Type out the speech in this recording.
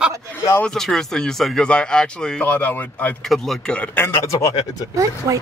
That was the truest thing you said, because I actually thought I could look good, and that's why I did. Like white.